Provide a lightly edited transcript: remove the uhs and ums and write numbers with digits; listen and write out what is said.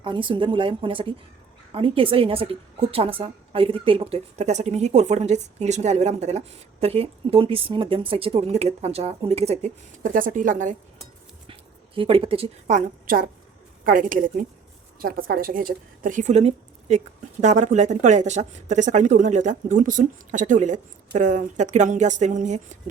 आणि सुंदर मुलायम होण्यासाठी आणि केस येण्यासाठी खूप छान असा आयुर्वेदिक तेल बघतोय. तर त्यासाठी मी ही कोरफड, म्हणजेच इंग्लिशमध्ये ॲलोवेरा म्हणतात त्याला, तर हे दोन पीस मी मध्यम साईजचे तोडून घेतलेत, आमच्या कुंडीतलेच आहेत ते. तर त्यासाठी लागणार आहे ही कढीपत्त्याची पानं, चार काड्या घेतलेल्या आहेत मी, 4-5 काड्या अशा घ्यायच्या आहेत. तर ही फुलं मी एक 10-12 फुलं आहेत आणि कळ्या आहेत अशा. तर ते सकाळी मी तोडून आणल्या होत्या, धुवून पुसून अशा ठेवलेल्या आहेत. तर त्यात किडामुंगी असते म्हणून मी हे.